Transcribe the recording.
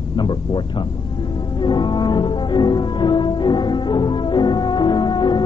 Number 4 tunnel.